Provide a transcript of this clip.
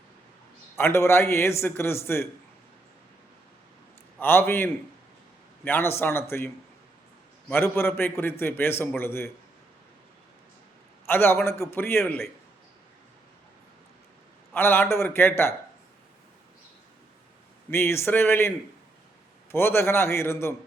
ஆண்டவராகிய இயேசு கிறிஸ்து ஆவியின் ஞானஸ்நானத்தையும் மறுபிறப்பை குறித்து பேசும் பொழுது அது அவனுக்கு புரியவில்லை. ஆனால் ஆண்டவர் கேட்டார், நீ இஸ்ரவேலின் போதகனாக இருந்தும்.